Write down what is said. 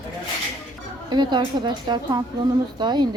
Evet arkadaşlar, pantolonumuz da.